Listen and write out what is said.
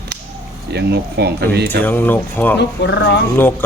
เสียงนกฮ้องครับพี่ครับ เสียงนกฮ้อง นกร้อง นก